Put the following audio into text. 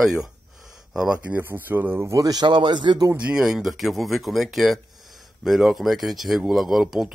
Aí, ó. A maquininha funcionando. Vou deixar ela mais redondinha ainda, que eu vou ver como é que é melhor, como é que a gente regula agora o ponto.